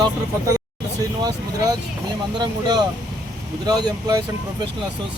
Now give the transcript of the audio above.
Doctor కొత్త శ్రీనివాస్ ముదిరాజ్, మేమందరం కూడా Mudiraj employees and professional association.